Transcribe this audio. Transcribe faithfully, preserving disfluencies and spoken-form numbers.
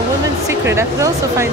Woman's Secret. I could also find.